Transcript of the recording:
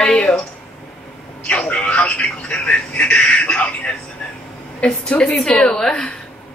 Are you? Yo, how many people in there? How many heads in there? It's two people. Two.